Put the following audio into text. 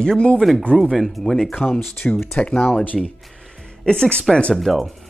You're moving and grooving when it comes to technology. It's expensive though.